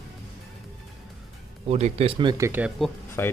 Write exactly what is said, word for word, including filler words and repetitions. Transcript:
और देखते हैं इसमें क्या क्या आपको फ़ायदे।